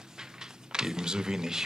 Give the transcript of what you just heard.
Ebenso wenig.